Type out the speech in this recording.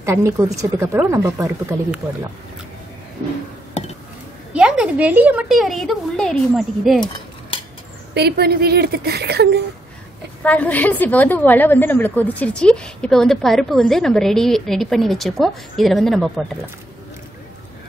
தண்ணி கொதிச்சதுக்கப்புறம் நம்ம பருப்பு கழுவி போடலாம். ஏங்க இது வெளியே மட்டும் எரியுது, உள்ளே எரிய மாட்டேங்குது? பெரிய பொண்ணு வீடு எடுத்துட்டு தான் இருக்காங்க. பாருங்க ஃப்ரெண்ட்ஸ், இப்போ வந்து ஒலை வந்து நம்மளுக்கு கொதிச்சிருச்சு. இப்போ வந்து பருப்பு வந்து நம்ம ரெடி பண்ணி வச்சுருக்கோம். இதில் வந்து நம்ம போட்டுடலாம்.